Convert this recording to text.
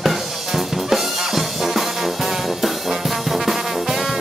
(no speech)